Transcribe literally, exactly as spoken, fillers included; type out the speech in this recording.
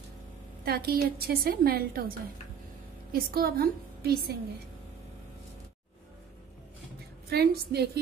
ताकि ये अच्छे से मेल्ट हो जाए। इसको अब हम पीसेंगे। फ्रेंड्स देखिए।